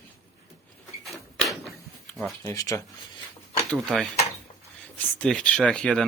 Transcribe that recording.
Właśnie jeszcze tutaj z tych trzech jeden.